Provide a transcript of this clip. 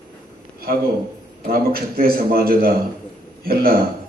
ಹಾಗೂ ರಾಮಕ್ಷತ್ರಿಯ ಸಮಾಜದ ಎಲ್ಲ.